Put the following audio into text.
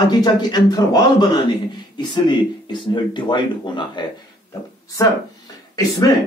आगे जाके एंथर वाल बनाने हैं, इसलिए इसने डिवाइड होना है। तब सर इसमें।